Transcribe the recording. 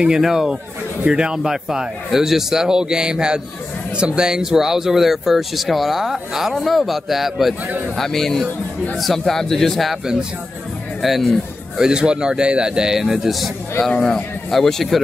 You know, you're down by 5. It was just that whole game had some things where I was over there at first just going, I don't know about that, but I mean, sometimes it just happens, and it just wasn't our day that day, and it just, I don't know. I wish it could.